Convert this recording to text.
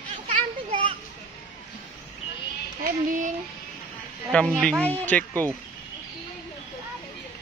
Kambing. Kambing Ceko.